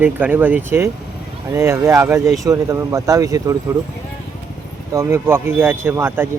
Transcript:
ઘણી બધી છે અને હવે આગળ જઈશું અને તમે બતાવીશું થોડું થોડું. તો અમે પહોંચી ગયા છે માતાજી.